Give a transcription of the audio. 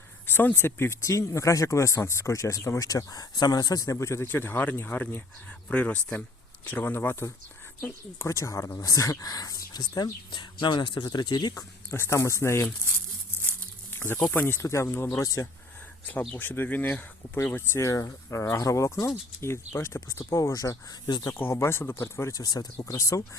Сонце, півтінь, ну, краще, коли сонце, скажу чесно, тому що саме на сонці не будуть такі от гарні, гарні прирости. Червонувато, ну, коротше, гарно у нас росте. Вона у нас вже третій рік. Ось там ось в неї закопаність. Тут я в минулому році, слава Богу, ще до війни купив оці агроволокно, і, бачите, поступово вже із такого безладу перетворюється все в таку красу.